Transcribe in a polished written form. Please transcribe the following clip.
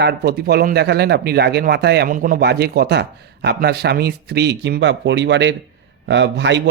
তার প্রতিফলন দেখালেন। আপনি রাগের মাথায় এমন কোনো বাজে কথা আপনার স্বামী, স্ত্রী কিংবা পরিবারের ভাই।